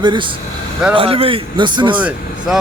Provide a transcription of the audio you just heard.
Beraberiz. Merhaba. Ali Bey, nasılsınız? Mustafa Bey, sağ